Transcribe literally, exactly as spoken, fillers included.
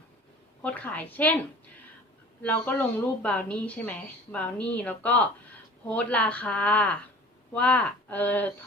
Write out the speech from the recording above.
โพสต์ขายเช่น เราก็ลงรูปบราวนี่ใช่ไหมบราวนี่แล้วก็โพสต์ราคา ว่าเออ